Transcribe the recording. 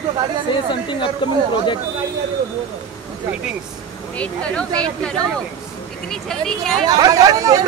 Say something upcoming project. Meetings. Wait करो, wait करो, इतनी जल्दी क्या है?